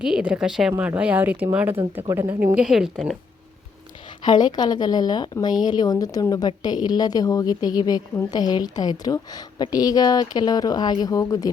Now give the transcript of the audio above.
ಇದರ ಕಷಾಯ ಮಾಡುವ, ಯಾವ ರೀತಿ ಮಾಡೋದು ಅಂತ ಕೂಡ ನಾನು ನಿಮಗೆ ಹೇಳ್ತೇನೆ. ಹಳೆ ಕಾಲದಲ್ಲೆಲ್ಲ ಮೈಯಲ್ಲಿ ಒಂದು ತುಂಡು ಬಟ್ಟೆ ಇಲ್ಲದೆ ಹೋಗಿ ತೆಗಿಬೇಕು ಅಂತ ಹೇಳ್ತಾ ಇದ್ರು. ಬಟ್ ಈಗ ಕೆಲವರು ಹಾಗೆ ಹೋಗುದಿಲ್ಲ.